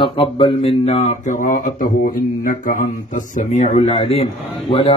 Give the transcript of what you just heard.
تقبل منا قراءته إنك أنت السميع العليم. ولا.